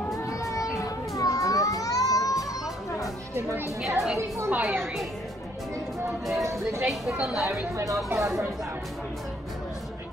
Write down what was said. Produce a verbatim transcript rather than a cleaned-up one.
Expiry. The date that's on there is when our card runs out.